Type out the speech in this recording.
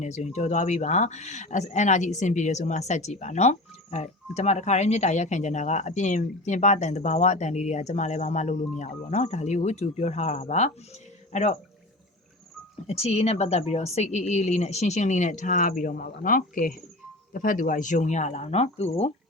တယ်ဆိုရင်ကျော်သွားပေးပါ။ Energy အဆင်ပြေတယ်ဆိုမှဆက်ကြည့်ပါနော်။အဲကျမတခါတည်းမေတ္တာရပ်ခံချင်တာကအပြင်ပြင်ပတန်သဘာဝအသံလေးတွေကကျမလည်းဘာမှလုပ်လို့မရဘူးပေါ့နော်ဒါလေးကိုကြိုပြောထားတာပါ။အဲ့တော့အချစ်ရေးနဲ့ပတ်သက်ပြီးတော့စိတ်အေးအေးလေးနဲ့ရှင်းရှင်းလေးနဲ့ထားပြီးတော့မှာပေါ့နော်ကဲတစ်ဖက်သူကယုံရလားနော်သူ့ကို။